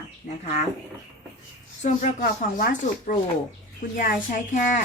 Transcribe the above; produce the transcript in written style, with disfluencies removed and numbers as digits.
นะคะ ส่วนประกอบของวัสดุปลูก คุณยายใช้แค่